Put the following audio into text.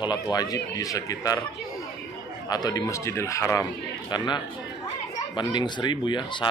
Sholat wajib di sekitar atau di Masjidil Haram, karena banding 1000 ya,